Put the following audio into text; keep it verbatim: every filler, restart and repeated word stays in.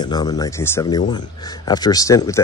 Vietnam in nineteen seventy-one. After a stint with the